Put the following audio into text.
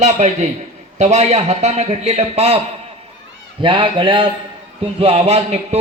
पाहिजे. तवा या हातानं घडलेलं पाप, ह्या गळ्यातून जो आवाज निघतो.